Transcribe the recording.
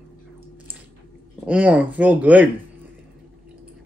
So good.